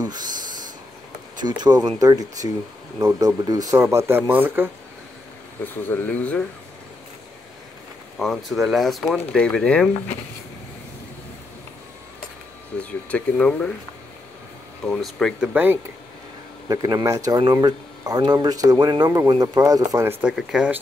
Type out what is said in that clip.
Deuce. 2, 12, and 32. No double deuce. Sorry about that, Monica. This was a loser. On to the last one, David M. This is your ticket number. Bonus break the bank. Looking to match our numbers to the winning number, win the prize, or find a stack of cash.